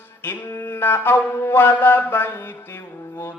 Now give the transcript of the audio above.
ইন্না আউওয়ালা বাইতিন।